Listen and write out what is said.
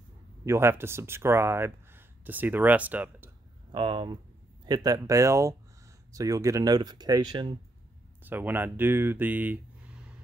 You'll have to subscribe to see the rest of it. Hit that bell so you'll get a notification. So when I do the